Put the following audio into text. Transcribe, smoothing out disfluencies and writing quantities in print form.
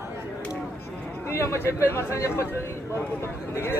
నీ అమ్మ చెప్పేది మనసు చెప్పచ్చు.